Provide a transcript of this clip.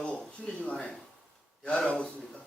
쉬는 시간에 대화를 하고 있습니까?